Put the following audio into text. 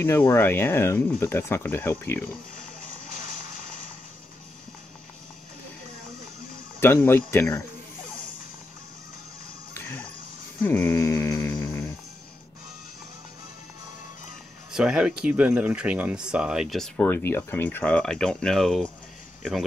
Know where I am, but that's not going to help you. Done like dinner. So I have a Cubone that I'm trading on the side just for the upcoming trial. I don't know if I'm